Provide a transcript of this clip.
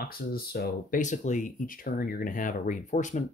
So basically, each turn you're going to have a reinforcement.